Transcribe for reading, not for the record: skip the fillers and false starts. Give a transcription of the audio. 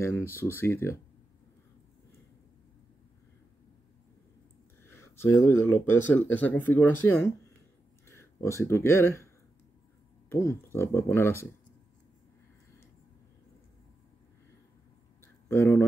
En su sitio. So, ya lo puede hacer esa configuración, o si tú quieres, pum, se lo puede poner así. Pero no.